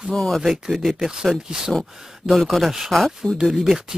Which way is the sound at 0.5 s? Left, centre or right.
Centre.